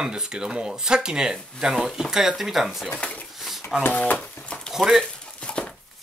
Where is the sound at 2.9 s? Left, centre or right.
Left.